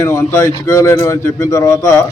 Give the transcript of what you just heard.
నేను అంతా ఇచ్చుకోలేను అని చెప్పిన తర్వాత.